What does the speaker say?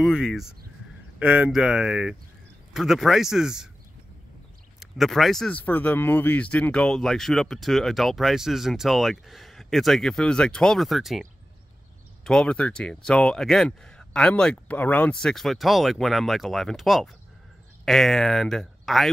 Movies. And the prices for the movies didn't go like shoot up to adult prices until like, it's like if it was like 12 or 13. 12 or 13. So again, I'm like around 6 foot tall, like when I'm like 11, 12. And I